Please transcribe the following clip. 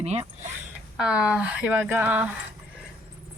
ಇವಾಗ.